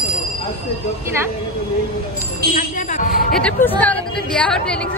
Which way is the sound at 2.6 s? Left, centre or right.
Left.